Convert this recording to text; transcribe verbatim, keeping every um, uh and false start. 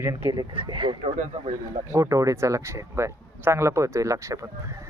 नियोजन केले कसं काय? गोठवड्याचा बैल आहे लक्ष. गोटवडीचं लक्ष आहे. बर, चांगला पळतोय लक्ष पण.